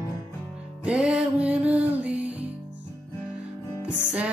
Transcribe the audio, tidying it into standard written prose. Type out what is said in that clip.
Dead winter leaves, the sound.